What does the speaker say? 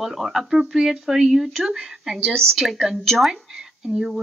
Or appropriate for you to, and just click on join and you will.